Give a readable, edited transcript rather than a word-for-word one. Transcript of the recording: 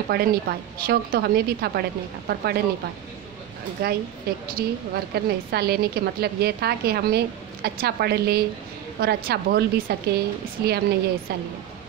पढ़ नहीं पाए। शौक़ तो हमें भी था पढ़ने का, पर पढ़ नहीं पाए। गाय फैक्ट्री वर्कर में हिस्सा लेने के मतलब ये था कि हमें अच्छा पढ़ ले और अच्छा बोल भी सके, इसलिए हमने ये हिस्सा लिया।